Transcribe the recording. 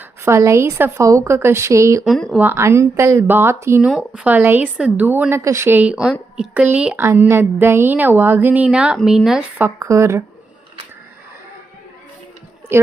ஃபலைஸ ஃபௌகக ஷைஉன் வ அன்தல் பாத்தினு ஃபலைஸ தூனக ஷைஉன் இக்லி அன்னத்தைன வக்னினா மினல் ஃபக்ர்.